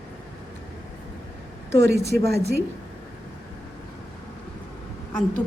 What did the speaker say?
तोरीची भाजी आणि तूप.